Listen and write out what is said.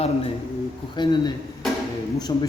Kuchenny, muszą być.